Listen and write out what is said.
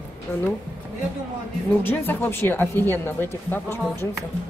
А ну. Я думаю, Ну, в джинсах вообще офигенно, в этих тапочках, в джинсах.